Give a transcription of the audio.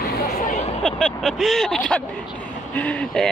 É.